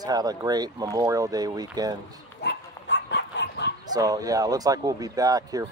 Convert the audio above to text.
Had a great Memorial Day weekend. So yeah, it looks like we'll be back here.